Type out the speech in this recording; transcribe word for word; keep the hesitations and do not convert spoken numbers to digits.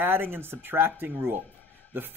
Adding and subtracting rule. The